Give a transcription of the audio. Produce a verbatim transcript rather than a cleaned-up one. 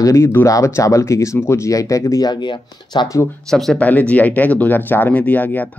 नागरी दुराब चावल की किस्म को जीआई टैग दिया गया। साथियों सबसे पहले जीआई टैग दो हज़ार चार में दिया गया था।